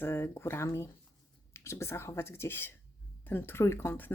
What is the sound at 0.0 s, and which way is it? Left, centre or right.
Speech, left.